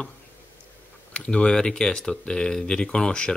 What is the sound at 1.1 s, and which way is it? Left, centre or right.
Speech, left.